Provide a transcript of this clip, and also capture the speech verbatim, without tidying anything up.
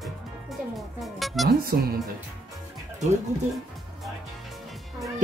見てもわかんない。何その問題。どういうこと？